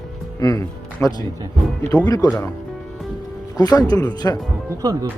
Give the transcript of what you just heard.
응, 맞지? 이 독일 거잖아. 국산이 좀 더 좋지? 국산이 더.